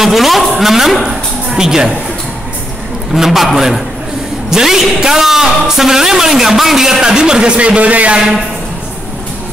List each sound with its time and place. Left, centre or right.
0.0 s a woman's voice: centre
3.1 s a man's voice: centre; by 8.2 s right